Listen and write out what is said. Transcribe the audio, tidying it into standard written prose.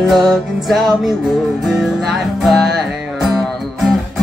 Look and tell me, what will I find?